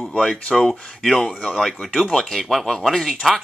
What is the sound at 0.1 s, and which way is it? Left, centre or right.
Speech, left.